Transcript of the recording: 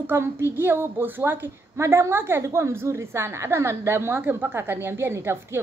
Tukampigia huyo bosi wake, madamu wake alikuwa mzuri sana, hata madamu wake mpaka akaniambia nitafutie.